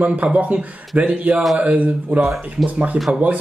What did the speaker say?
Ein paar Wochen werdet ihr, oder ich mache hier ein paar Voice.